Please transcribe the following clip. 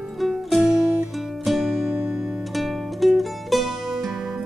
(no speech)